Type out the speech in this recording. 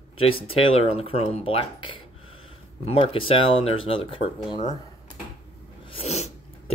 Jason Taylor on the chrome black. Marcus Allen, there's another Kurt Warner.